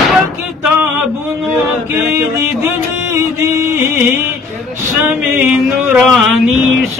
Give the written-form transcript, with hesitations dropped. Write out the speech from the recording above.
په کتابونو کې لیدلي دي، شمع نوراني.